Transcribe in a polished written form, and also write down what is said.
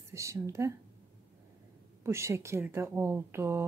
Şimdi bu şekilde oldu.